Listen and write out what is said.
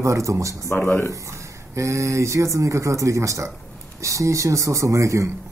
バルと申します。バルバル。 1月6日9月で行きました。新春早々胸キュン。